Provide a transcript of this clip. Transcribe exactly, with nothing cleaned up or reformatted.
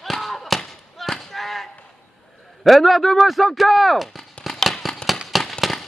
Et Noir de Mosse encore.